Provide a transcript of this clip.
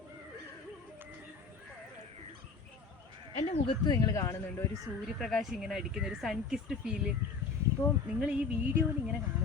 എന്റെ മുഖത്ത് നിങ്ങൾ കാണുന്നുണ്ട് ഒരു സൂര്യപ്രകാശം ഇങ്ങനെ അടിക്കുന്ന ഒരു സൺകിസ്ഡ് ഫീല്. ഇപ്പോൾ നിങ്ങൾ ഈ വീഡിയോയിൽ ഇങ്ങനെ കാണും.